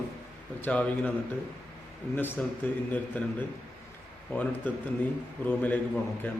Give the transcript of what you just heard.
ഒരു ചാവി ഇങ്ങനെ വന്നിട്ട് ഇന്ന സ്ഥലത്ത് ഇന്നൊരുത്തനുണ്ട്, ഓനടുത്ത് നീ റൂമിലേക്ക് പോകണം.